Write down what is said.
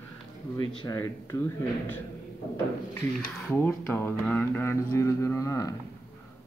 Which I do hit 34,009.